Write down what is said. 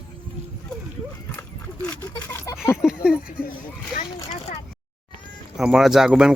અમારા જાગુબેન.